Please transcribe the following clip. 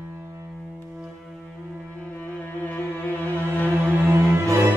(no speech)